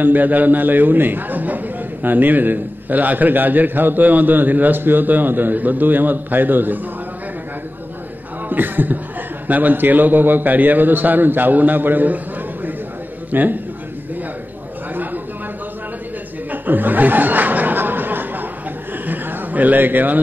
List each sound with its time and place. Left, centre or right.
0.0 s a man's voice: right
8.5 s a man's voice: right
13.3 s a man's voice: right
16.6 s chuckle: right
19.0 s a sound: right